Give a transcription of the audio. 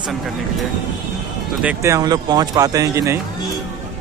दर्शन करने के लिए। तो देखते हैं हम लोग पहुंच पाते हैं कि नहीं।